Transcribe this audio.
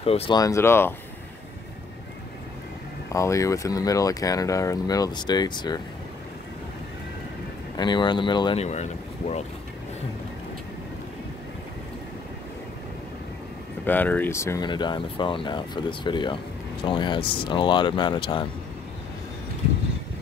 Coastlines at all. All of you within the middle of Canada or in the middle of the States or anywhere in the middle, anywhere in the world. The battery is soon going to die on the phone now for this video. It only has a lot of amount of time.